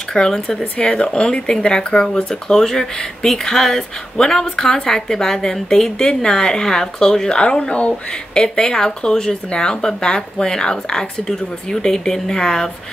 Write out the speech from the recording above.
Curl into this hair. The only thing that I curled was the closure, because when I was contacted by them, they did not have closures. I don't know if they have closures now, but back when I was asked to do the review, they didn't have